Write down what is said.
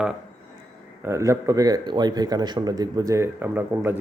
ল্যাপটপে ওয়াইফাই কানেকশনটা দেখব যে আমরা কোনটা।